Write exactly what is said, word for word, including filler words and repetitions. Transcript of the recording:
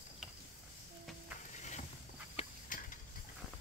(no speech)